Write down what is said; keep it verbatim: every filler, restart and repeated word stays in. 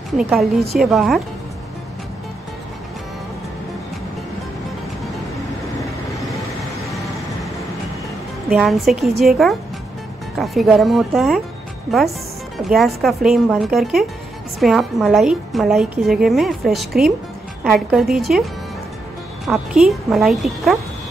निकाल लीजिए बाहर। ध्यान से कीजिएगा, काफ़ी गर्म होता है। बस गैस का फ्लेम बंद करके इसमें आप मलाई मलाई की जगह में fresh cream add कर दीजिए। आपकी मलाई टिक्का।